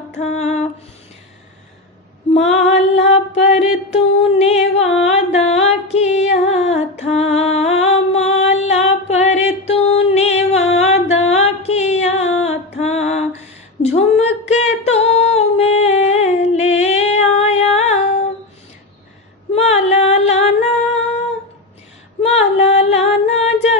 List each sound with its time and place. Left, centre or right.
0.2 s female singing: left
2.3 s female singing: left
3.5 s a sound: left
12.7 s music: left
13.8 s a sound: left
14.5 s music: left
19.5 s music: left
22.2 s female singing: left